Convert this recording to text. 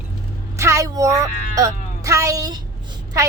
Thai world Thai.